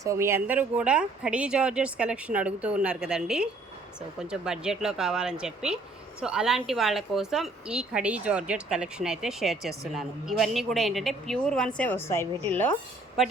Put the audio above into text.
So మీ అందరూ కూడా khadi georgettes collection అడుగుతూ ఉన్నారు కదండి. సో కొంచెం బడ్జెట్లో కావాలని చెప్పి, సో అలాంటి వాళ్ళ కోసం ఈ ఖడీ జార్జెట్ కలెక్షన్ అయితే షేర్ చేస్తున్నాను. ఇవన్నీ కూడా ఏంటంటే ప్యూర్ వన్సే వస్తాయి వీటిల్లో. బట్.